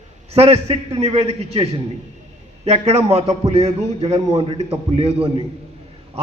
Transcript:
సరే, సిట్ నివేదిక ఇచ్చేసింది, ఎక్కడ మా తప్పు లేదు, జగన్మోహన్ రెడ్డి తప్పు లేదు అని.